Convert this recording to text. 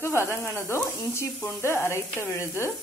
வதங்கினதும் இஞ்சி பூண்டு அரைத்த விழுது.